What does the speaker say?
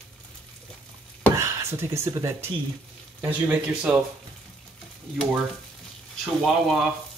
So take a sip of that tea as you make yourself your Chihuahua.